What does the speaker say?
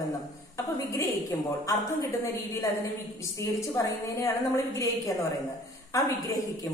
അപ്പൊ വിഗ്രഹിക്കുമ്പോൾ അർത്ഥം കിട്ടുന്ന രീതിയിൽ അതിനെ വിശദീകരിച്ച് പറയുന്നതിനെയാണ് നമ്മൾ വിഗ്രഹിക്കുക എന്ന് പറയുന്നത്. ആ വിഗ്രഹിക്കുമ്പോൾ.